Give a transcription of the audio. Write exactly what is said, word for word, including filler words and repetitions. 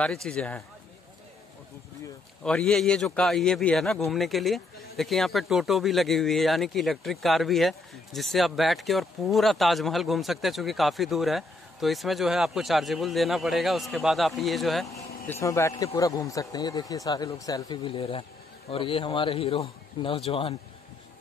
सारी चीज़ें हैं। और ये ये जो का ये भी है ना घूमने के लिए, देखिए यहाँ पे टोटो भी लगी हुई है, यानी कि इलेक्ट्रिक कार भी है जिससे आप बैठ के और पूरा ताजमहल घूम सकते हैं। चूँकि काफ़ी दूर है तो इसमें जो है आपको चार्जेबल देना पड़ेगा। उसके बाद आप ये जो है इसमें बैठ के पूरा घूम सकते हैं। ये देखिए सारे लोग सेल्फी भी ले रहे हैं और ये हमारे हीरो नौजवान।